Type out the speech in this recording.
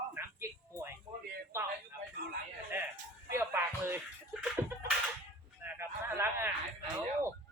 น้ำเก๊กฮวย ต้องครับ เปรี้ยวปากเลย นะครับน่ารักอ่ะเอา